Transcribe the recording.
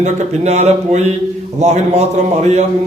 ഇതിനൊക്കെ പിന്നാലെ പോയി അള്ളാഹുവിന് മാത്രം അറിയാം.